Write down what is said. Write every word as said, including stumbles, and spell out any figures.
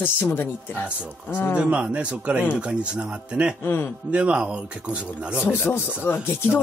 私下田に行ってる。あ、そうか。それでまあね、そこからイルカにつながってね。うん、でまあ結婚することになるわけだけどさ。そうそうそう。激動。